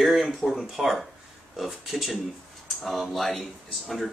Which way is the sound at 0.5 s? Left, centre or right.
Centre.